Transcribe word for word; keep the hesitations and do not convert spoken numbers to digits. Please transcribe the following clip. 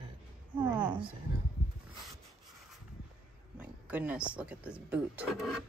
Oh. My goodness, look at this boot.